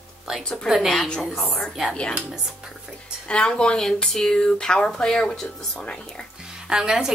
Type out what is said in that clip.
Like, it's a pretty natural color. Yeah, the name is perfect. And I'm going into Power Player, which is this one right here. And I'm going to take